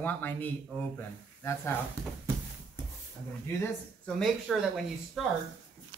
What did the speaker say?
Want my knee open. That's how I'm going to do this. So make sure that when you start,